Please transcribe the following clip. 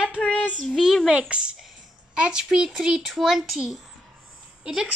Hyperice VMix HP320. It looks